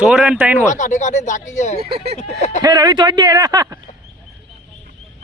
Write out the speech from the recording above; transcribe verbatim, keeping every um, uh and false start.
સોળ રન ત્રણ બોલ. કાઢી કાઢીને થાકી જાય. હે રવિ, તો જ બે.